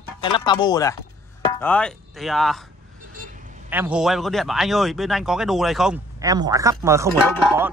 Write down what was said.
Cái lắp cabo này. Đấy thì em Hồ em có điện bảo anh ơi bên anh có cái đồ này không? Em hỏi khắp mà không ở đâu có.